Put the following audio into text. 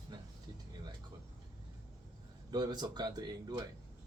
นะที่ถึงหลายคน โดยประสบการณ์ตัวเองด้วย